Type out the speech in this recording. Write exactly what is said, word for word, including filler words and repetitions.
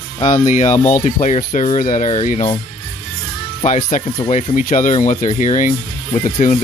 On the uh, multiplayer server that are, you know, five seconds away from each other and what they're hearing with the tunes.